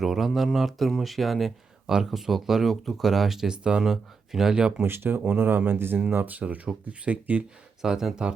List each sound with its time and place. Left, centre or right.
0.0 s speech: centre
3.8 s speech: centre
4.9 s speech: right
5.2 s speech: right
5.5 s speech: right
7.8 s speech: centre